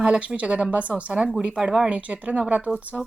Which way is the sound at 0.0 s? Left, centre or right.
Right.